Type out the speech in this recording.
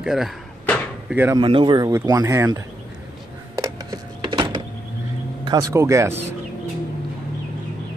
We gotta maneuver with one hand. Costco gas.